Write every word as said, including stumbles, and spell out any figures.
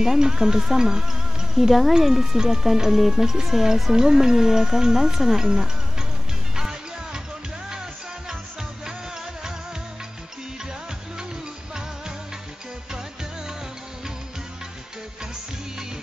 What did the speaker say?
Dan makan bersama. Hidangan yang disediakan oleh makcik saya sungguh menyelerakan dan sangat enak.